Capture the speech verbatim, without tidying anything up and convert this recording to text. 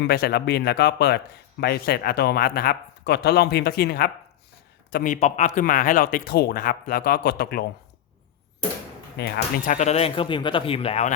ใบเสร็จรับบิลแล้วก็เปิดใบเสร็จอัตโนมัตินะครับ กดทดลองพิมพ์สักทีนึงครับ จะมี pop-up ขึ้นมาให้เราติ๊กถูกนะครับ แล้วก็กดตกลง นี่ครับลิ้นชักก็จะเด้งเครื่องพิมพ์ก็จะพิมพ์แล้วนะ